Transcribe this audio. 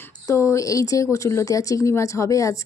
তো এই যে কচুরলতি আর চিংড়ি মাছ হবে আজ।